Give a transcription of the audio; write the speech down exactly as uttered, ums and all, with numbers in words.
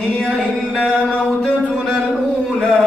هي إلا موتتنا الأولى.